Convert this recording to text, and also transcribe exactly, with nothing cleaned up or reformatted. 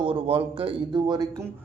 ஒரு வாழ்க்கை. இது வரைக்கும்.